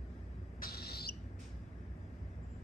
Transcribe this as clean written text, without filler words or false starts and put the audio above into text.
(no speech)